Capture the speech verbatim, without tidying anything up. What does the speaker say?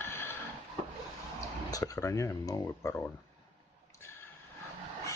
Сохраняем новый пароль.